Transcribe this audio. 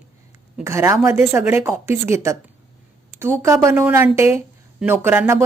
घरामध्ये सगळे कॉफीच घेतात. तू का बनवून आणते? नोकरांना.